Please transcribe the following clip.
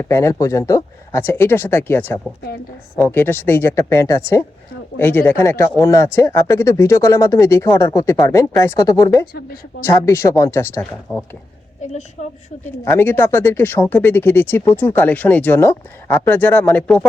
Panel পর্যন্ত। আচ্ছা, এটার সাথে কি আছে আপু? প্যান্ট আছে। ওকে, এটার সাথে এই যে একটা প্যান্ট আছে, এই যে দেখেন একটা ওড়না আছে। আপনি কিন্তু ভিডিও কলের মাধ্যমে দেখে অর্ডার করতে পারবেন। প্রাইস কত পড়বে? 2650। 2650 টাকা। ওকে, এগুলো সব সুতির। আমি কিন্তু আপনাদেরকে সংক্ষেপে দেখিয়ে দিচ্ছি, প্রচুর কালেকশন। এই জন্য আপনারা যারা মানে প্রপার।